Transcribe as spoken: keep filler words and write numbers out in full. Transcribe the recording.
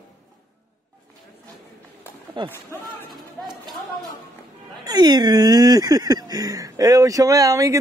এই ওই সময় আমি।